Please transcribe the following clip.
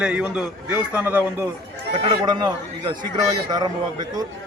ಈ ಒಂದು ದೇವಸ್ಥಾನದ ಒಂದು ಕಟ್ಟಡ ಕೂಡ ಈಗ ಶೀಘ್ರವಾಗಿ ಪ್ರಾರಂಭವಾಗಬೇಕು.